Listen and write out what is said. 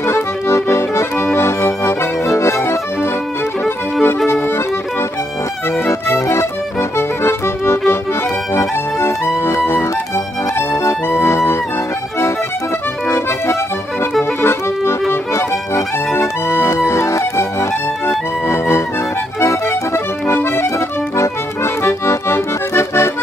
(no speech)